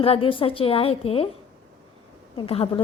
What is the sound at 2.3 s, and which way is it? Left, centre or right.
Speech, left.